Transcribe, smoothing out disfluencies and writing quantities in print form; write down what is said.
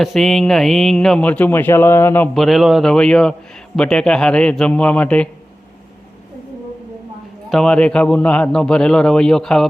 સિંગ ને હિંગ ને મરચું મસાલાનો ભરેલો રવૈયો બટેકા હારે જમવા માટે. તમારે રેખાબુનના હાથનો ભરેલો રવૈયો ખાવા.